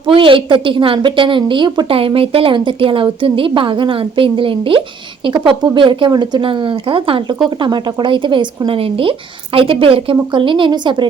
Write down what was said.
8:30కి నానబెట్టానండి. ఇప్పుడు టైం అయితే 11:30 అలా అవుతుంది. బాగా నానిపోయిందిలేండి. ఇంకా పప్పు బీరకాయ వండుతున్నాను కదా, దాంట్లోకి ఒక టమాటా కూడా అయితే వేసుకున్నానండి. అయితే బీరకాయ ముక్కల్ని నేను సెపరేట్.